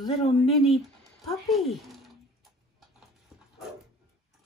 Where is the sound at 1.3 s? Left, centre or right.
Centre.